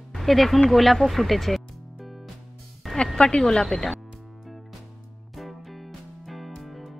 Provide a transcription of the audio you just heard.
এ দেখুন গোলাপও ফুটেছে, এক পাটি গোলাপ এটা।